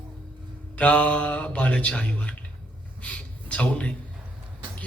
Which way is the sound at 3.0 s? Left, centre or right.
Left.